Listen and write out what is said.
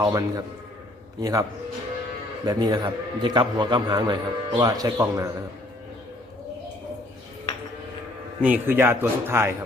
มันครับ นี่ครับ แบบนี้นะครับมันจะกลับหัวกลับหางหน่อยครับ เพราะว่าใช้กล้องหนานะครับ นี่คือยาตัวสุดท้ายครับ